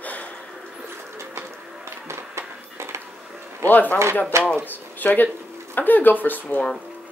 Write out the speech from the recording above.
Well, I finally got dogs. Should I get... I'm gonna go for Swarm.